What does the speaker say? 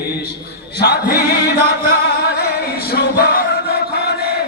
স্বাধীনতার এই সুবর্ণ ক্ষণে।